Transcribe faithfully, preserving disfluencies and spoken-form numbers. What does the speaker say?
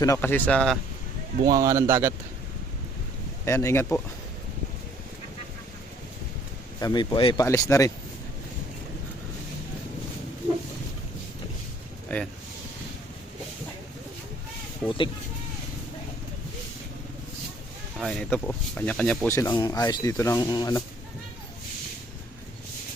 Na kasi sa bunganga ng dagat. Ayan, ingat po. Kami po ay paalis na rin. Ayan. Putik. Ayan, ito po. Kanya-kanya po silang ayos dito ng ano.